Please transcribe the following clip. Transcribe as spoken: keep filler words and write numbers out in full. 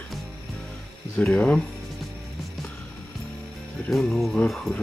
Зря. Зря, ну, верх уже.